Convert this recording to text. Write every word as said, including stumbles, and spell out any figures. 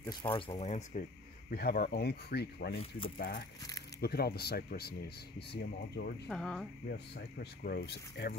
As far as the landscape, we have our own creek running through the back. Look at all the cypress knees. You see them all, George? Uh-huh. We have cypress groves everywhere.